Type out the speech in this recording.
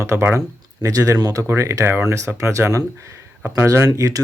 বাড়ান, নিজেদের মতো করে এটা অ্যাওয়ারনেস আপনারা জানান। আপনারা জানেন ইউটিউব।